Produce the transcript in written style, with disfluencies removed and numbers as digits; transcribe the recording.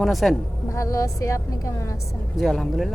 আছেন? ভালো আছি, আপনি কেমন আছেন? জি আলহামদুলিল্লাহ।